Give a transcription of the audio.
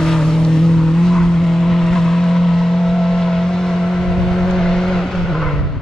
(no speech)